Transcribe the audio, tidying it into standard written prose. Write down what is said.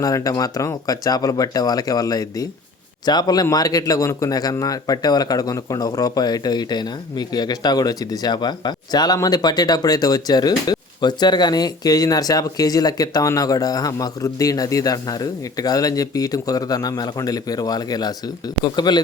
అంటే మాత్రం ఒక చేపలు పట్టే వాళ్ళకే వల్ల అయిద్ది. చేపల్ని మార్కెట్లో కొనుక్కునే కన్నా పట్టే వాళ్ళ కాడ కొనుక్కోండి, ఒక రూపాయి ఇటు ఇటు అయినా మీకు ఎక్స్ట్రా కూడా వచ్చింది చేప. చాలా మంది పట్టేటప్పుడు అయితే వచ్చారు కానీ కేజీన్నర చేప కేజీ లెక్కిస్తామన్నా కూడా మాకు రుద్ది అది ఇది అంటున్నారు. ఇట్టు కాదులని చెప్పి ఇటు కుదరదన్నా మెలకొండ వెళ్ళిపోయారు, వాళ్ళకే లాసు. కుక్కపిల్ల.